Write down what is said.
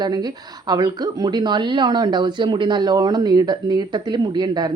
ആണെങ്കിൽ അവൾക്ക് മുടി നല്ലോണം ഉണ്ടാവും. വെച്ചാൽ മുടി നല്ലോണം നീട്ടത്തിൽ മുടി ഉണ്ടായിരുന്നു.